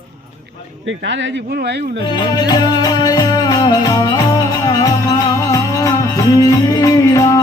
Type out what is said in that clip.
ઠીક, તારે હજી પૂરું આવ્યું નથી.